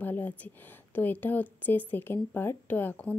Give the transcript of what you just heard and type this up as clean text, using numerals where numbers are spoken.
ভালো আছি। তো এটা হচ্ছে সেকেন্ড পার্ট। তো এখন